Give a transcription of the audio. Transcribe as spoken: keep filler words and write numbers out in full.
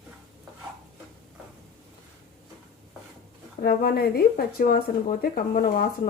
రవ్వ అనేది పచ్చి వాసన పోతే కమ్మన వాసన.